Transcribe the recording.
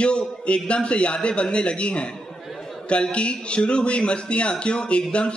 क्यों एकदम से यादें बनने लगी हैं? कल की शुरू हुई मस्तियां क्यों एकदम।